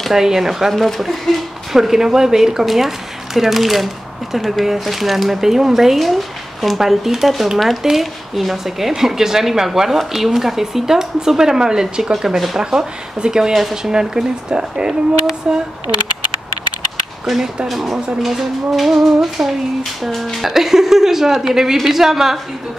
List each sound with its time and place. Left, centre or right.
0.1 s a woman's voice: centre
1.3 s speech: centre
1.7 s a woman's voice: centre
13.9 s speech: centre
17.6 s a woman's voice: centre